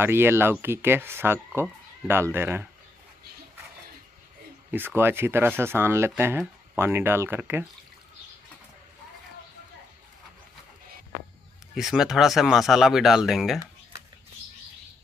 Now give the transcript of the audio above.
और ये लौकी के साग को डाल दे रहे हैं। इसको अच्छी तरह से सान लेते हैं पानी डाल करके। इसमें थोड़ा सा मसाला भी डाल देंगे।